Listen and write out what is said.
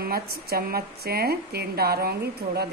चम्मच से तेल डालूंगी थोड़ा।